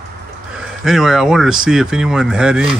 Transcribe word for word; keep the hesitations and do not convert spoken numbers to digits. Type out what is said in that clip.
Anyway, I wanted to see if anyone had any.